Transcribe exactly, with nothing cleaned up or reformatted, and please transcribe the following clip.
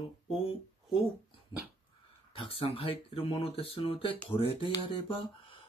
多くたくさん入っているものですので、これでやれば。